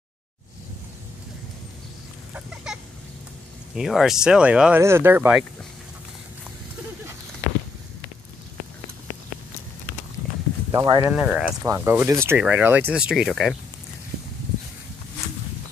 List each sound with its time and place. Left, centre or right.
2.3 s chicken: centre
3.7 s speech: centre
10.7 s speech: centre